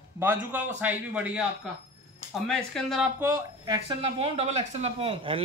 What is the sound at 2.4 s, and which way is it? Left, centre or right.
Speech, centre.